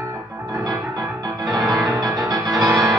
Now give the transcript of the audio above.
(no speech)